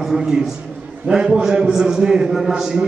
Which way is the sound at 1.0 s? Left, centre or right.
Centre.